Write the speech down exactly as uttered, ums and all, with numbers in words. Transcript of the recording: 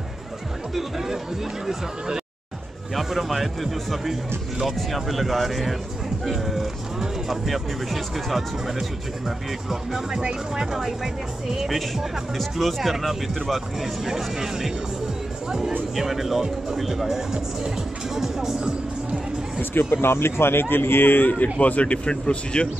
यहाँ पर हम आए थे तो सभी लॉक्स यहाँ पे लगा रहे हैं अपनी अपनी विशेज़ के साथ। सो मैंने सोचा कि मैं भी एक लॉक ले लेता हूँ, मैं भी लगा देता हूँ। विश डिस्क्लोज़ करना बेहतर बात नहीं है, इसलिए डिस्क्लोज़ नहीं करूँगा। तो ये मैंने लॉक अभी लगाया है। इसके ऊपर नाम लिखवाने के लिए it was a different procedure.